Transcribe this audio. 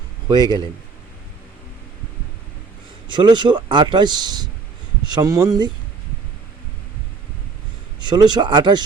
হয়ে গেলেন। 1628 সম্বন্ধে 1628।